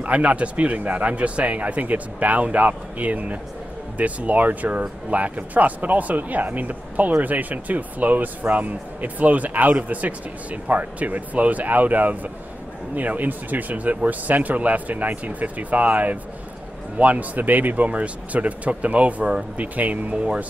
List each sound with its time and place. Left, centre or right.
0.0 s speech: right